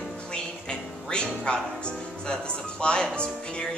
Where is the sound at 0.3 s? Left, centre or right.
Centre.